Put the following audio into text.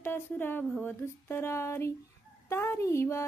सुरा भवदुस्तरारी तारी.